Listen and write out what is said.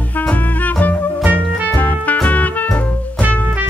(no speech)